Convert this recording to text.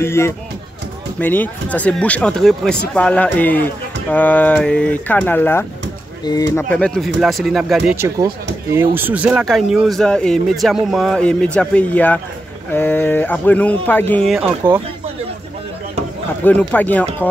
Ye. Men ni, sa se bouch antre prensipal e kanal la. E n ap pèmèt nou viv la, se li n ap gade, Tcheko. E ou sou Zen Lakay News, e Medya Moman, e Medya peyi a. Apre nou pa genyen ankò. Apre nou pa genyen ankò.